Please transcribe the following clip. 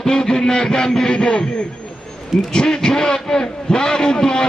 Günlerden biridir. Çünkü yarın doğan.